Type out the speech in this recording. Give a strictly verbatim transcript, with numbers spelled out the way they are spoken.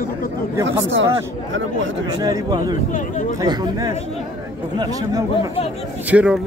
ديال خمسطاش على واحد وعشرين بواحد وعشرين خيطوا الناس وحنا حشمنا وقلنا سيروا.